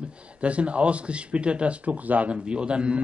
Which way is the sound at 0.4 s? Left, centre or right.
Right.